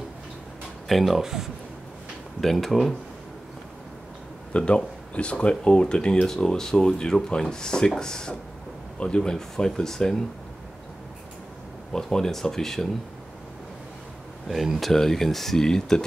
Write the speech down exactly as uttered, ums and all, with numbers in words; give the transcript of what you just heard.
End of dental. The dog is quite old, thirteen years old, so zero point six or zero point five percent was more than sufficient. And, uh, you can see thirty.